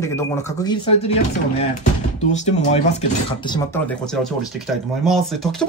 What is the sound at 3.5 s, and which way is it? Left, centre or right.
Speech, centre.